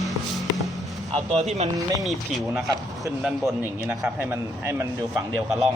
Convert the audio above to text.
เอาตัวที่มันไม่มีผิวนะครับ ขึ้นด้านบนอย่างนี้นะครับ ให้มันอยู่ฝั่งเดียวกับร่อง